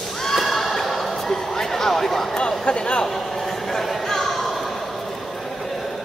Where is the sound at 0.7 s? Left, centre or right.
Centre.